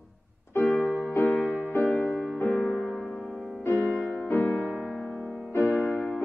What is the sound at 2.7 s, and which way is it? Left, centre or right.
Music, centre.